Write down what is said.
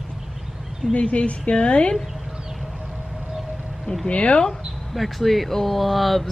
Do they taste good? They do? Bexley loves